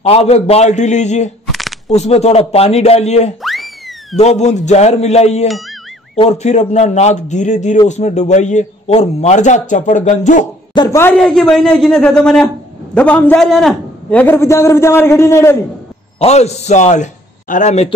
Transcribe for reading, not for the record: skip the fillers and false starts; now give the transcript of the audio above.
आप एक बाल्टी लीजिए, उसमें थोड़ा पानी डालिए, दो बूंद जहर मिलाइए और फिर अपना नाक धीरे धीरे उसमें डुबाइए और मर जा चपड़ गंजू। दरबार है कि महीने की ने थे तो मने दबा हम जा रहे हैं ना, 1 रुपया, 1 रुपया मारी घड़ी नहीं डाली। ओए साले। अरे मैं तो।